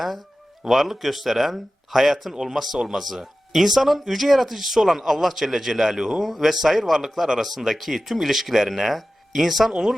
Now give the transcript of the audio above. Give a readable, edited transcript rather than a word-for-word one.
Varlık gösteren hayatın olmazsa olmazı. İnsanın yüce yaratıcısı olan Allah Celle Celaluhu ve sair varlıklar arasındaki tüm ilişkilerine insan onur